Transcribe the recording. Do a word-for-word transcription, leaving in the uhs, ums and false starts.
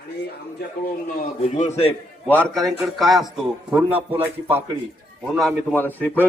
आणि आमच्याकडून अं, भुजबळ साहेब, वारकऱ्यांकडे काय असतो? फुल ना फुलाची पाकळी, म्हणून आम्ही तुम्हाला श्रीफळ.